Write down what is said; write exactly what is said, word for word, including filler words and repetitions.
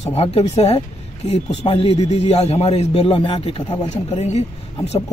सौभाग्य का विषय है कि पुष्पांजलि दीदी जी आज हमारे इस बेरला में आके कथा वाचन करेंगी। हम सबको।